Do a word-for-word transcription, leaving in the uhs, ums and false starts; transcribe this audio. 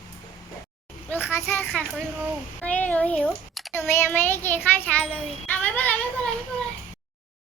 หนูขอโทษค่ะคุณครูไม่หนูหิวหนูยังไม่ได้กินข้าวเช้าเลย อ่ะไม่เป็นไรไม่เป็นไรไม่เป็นไร